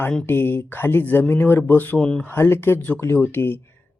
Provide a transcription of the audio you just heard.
Aunty खाली जमिनीवर बसून हलकेच झुकली होती.